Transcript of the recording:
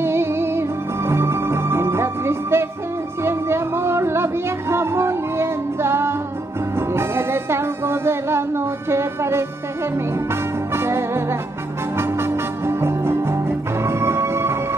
En la tristeza enciende amor la vieja molienda, y en el letargo de la noche parece gemir.